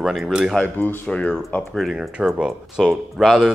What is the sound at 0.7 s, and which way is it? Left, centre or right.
Speech, left.